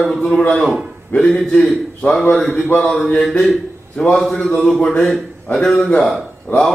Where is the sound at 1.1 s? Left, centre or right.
Centre.